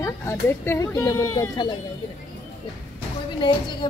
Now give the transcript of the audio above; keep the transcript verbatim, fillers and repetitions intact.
और देखते हैं कि नमन को अच्छा लग रहा है कि नहीं। कोई भी नई जगह।